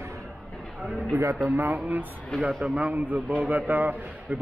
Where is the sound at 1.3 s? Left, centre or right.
Right.